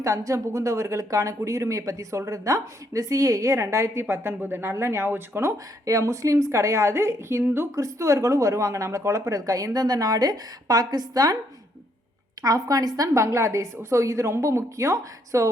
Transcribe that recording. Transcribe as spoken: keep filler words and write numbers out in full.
தஞ்சம் புகுந்தவர்களுக்கான குடியுரிமையை பற்றி சொல்கிறது தான் இந்த சிஏஏ ரெண்டாயிரத்தி பத்தொன்பது. நல்லா ஞாபகம் வச்சுக்கணும். முஸ்லீம்ஸ் கிடையாது, ஹிந்து, கிறிஸ்துவர்களும் வருவாங்க நம்மளை குழப்புறதுக்கா. எந்தெந்த நாடு? பாகிஸ்தான், ஆப்கானிஸ்தான், பங்களாதேஷ். ஸோ இது ரொம்ப முக்கியம். ஸோ.